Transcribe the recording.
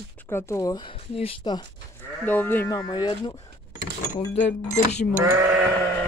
To ništa. Da ovdje imamo jednu. Ovdje držimo.